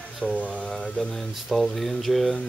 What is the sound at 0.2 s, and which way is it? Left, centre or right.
Speech, centre.